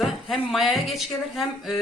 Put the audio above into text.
Hem mayaya geç gelir hem